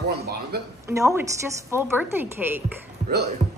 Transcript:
On the bottom of it? No, it's just full birthday cake. Really?